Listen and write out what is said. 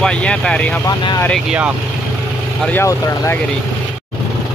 भाई ये तैरी हवा ने अरे किया अरे या उतरन लग रही।